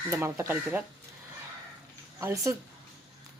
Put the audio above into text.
இந்த மணத்தக்காளி கீரை. அல்சர்.